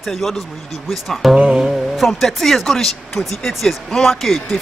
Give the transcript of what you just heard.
Tell you all those money, you dey waste am. From 13 years go reach 28 years, 1K a day.